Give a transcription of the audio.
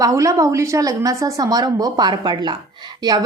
बाहुला बाहुलीच्या लग्नाचा समारंभ पार पाडला. या.